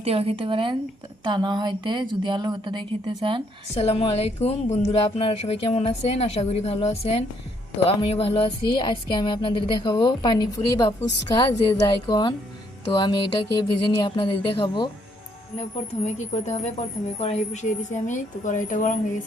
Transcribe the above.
দিয়েও খেতে পারেন, তা না হয়তো যদি আলু ভর্তা দিয়ে খেতে চান। আসসালামু আলাইকুম বন্ধুরা, আপনারা সবাই কেমন আছেন? আশা করি ভালো আছেন। তো আমিও ভালো আছি। আজকে আমি আপনাদের দেখাবো পানিপুরি বা ফুচকা, যে যাই কন। তো আমি এটাকে ভেজে নিয়ে আপনাদের দেখাবো। মানে প্রথমে কি করতে হবে, প্রথমে কড়াই বসিয়ে দিছি আমি। তো কড়াইটা গরম হয়ে গেছে।